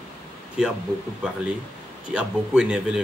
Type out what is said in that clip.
qui a beaucoup parlé, qui a beaucoup énervé les